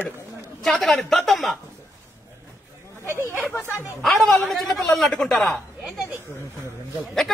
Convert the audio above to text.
చేతగాని దద్దమ్మ. ఆడవాళ్ళని చిన్నపిల్లల్ని అడ్డుకుంటారా?